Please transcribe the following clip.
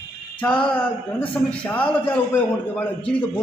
చాలా గ్రంథ సమీక్ష చాలా చాలా ఉపయోగం ఉంటుంది వాళ్ళ జీవిత.